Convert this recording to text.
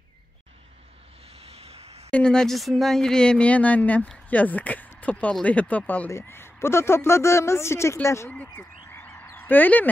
Senin acısından yürüyemeyen annem. Yazık. Topallaya topallaya. Bu da topladığımız çiçekler. Böyle mi?